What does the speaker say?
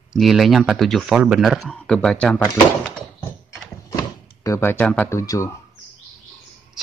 Nilainya 47 volt bener, kebaca 47. Kebaca 47.